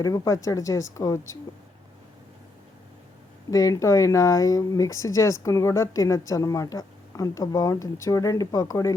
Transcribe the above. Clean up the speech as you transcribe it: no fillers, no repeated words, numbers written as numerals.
పెరుగు పచ్చడి చేసుకోవచ్చు. దేంట్లో అయినా మిక్స్ చేసుకుని కూడా తినచ్చు అనమాట. అంత బాగుంటుంది. చూడండి పకోడీ.